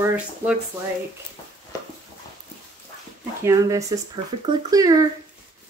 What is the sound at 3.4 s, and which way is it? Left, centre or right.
Speech, centre.